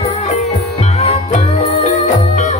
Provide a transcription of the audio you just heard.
(no speech)